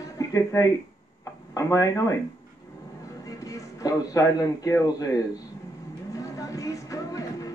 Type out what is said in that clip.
You just say, am I annoying? No, Silent Kills is.